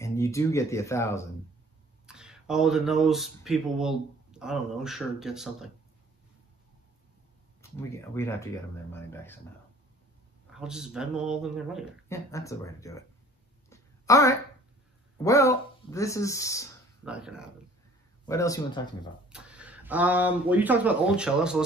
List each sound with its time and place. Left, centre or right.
0.0 s speech: centre
2.0 s speech: centre
7.9 s speech: centre
10.5 s speech: centre
12.3 s speech: centre
13.7 s a sound: centre
15.2 s speech: centre
17.0 s speech: centre
18.2 s speech: centre
19.2 s speech: centre